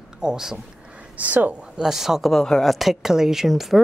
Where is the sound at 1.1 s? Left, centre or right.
Right.